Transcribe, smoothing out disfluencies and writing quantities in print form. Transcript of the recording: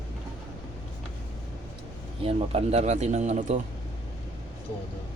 Yan, mapandar natin ng ano to. Todo.